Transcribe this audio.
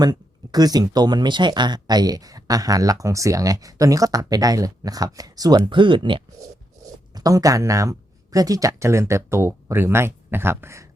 คือสิงโตมันไม่ใช่ อาหารหลักของเสือไง ตัวนี้ก็ตัดไปได้เลยนะครับ ส่วนพืชเนี่ย ต้องการน้ำเพื่อที่จะเจริญเติบโตหรือไม่นะครับ